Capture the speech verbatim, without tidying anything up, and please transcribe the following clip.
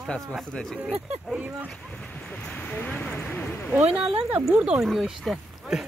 Tasması da çıktı. Oynarlar da burada oynuyor işte.